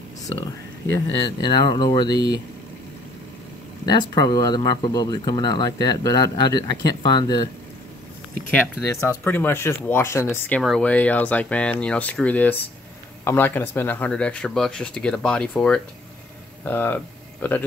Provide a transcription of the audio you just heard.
So yeah, and I don't know where the, that's probably why the microbubbles are coming out like that, but I can't find the cap to this. I was pretty much just washing the skimmer away. I was like, man, you know, screw this. I'm not going to spend 100 extra bucks just to get a body for it. But I